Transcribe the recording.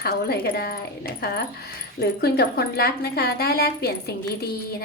เขาเลยก็ได้นะคะ หรือคุณกับคนรักนะคะ ได้แลกเปลี่ยนสิ่งดีๆ